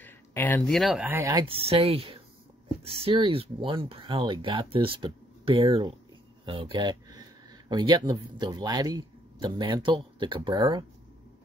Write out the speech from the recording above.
And, you know, I'd say Series 1 probably got this, but barely, okay? I mean, getting the Vladdy, the Mantle, the Cabrera.